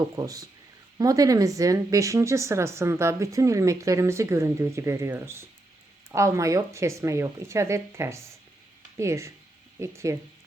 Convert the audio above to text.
9. Modelimizin 5. sırasında bütün ilmeklerimizi göründüğü gibi örüyoruz. Alma yok, kesme yok. 2 adet ters. 1, 2,